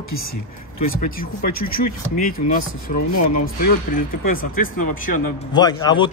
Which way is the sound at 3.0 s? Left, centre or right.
Left.